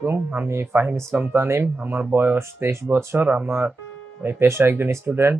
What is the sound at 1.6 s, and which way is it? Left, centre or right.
Speech, right.